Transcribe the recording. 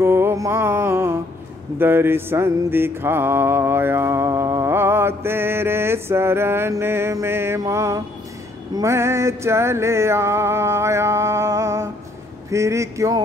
को माँ दर्शन दिखाया। तेरे शरण में माँ मैं चले आया, फिर क्यों।